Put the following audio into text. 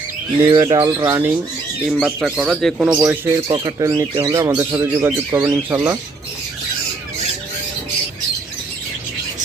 New adult, running, ডিম বাচ্চা করা, যে কোনো বয়সের ককাটেল নিতে হলে আমাদের সাথে যোগাযোগ করবেন ইনশাল্লাহ।